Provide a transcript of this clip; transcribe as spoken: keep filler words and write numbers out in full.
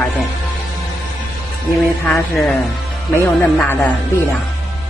去，因为它是没有那么大的力量。